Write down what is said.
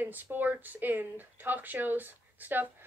And sports and talk shows stuff.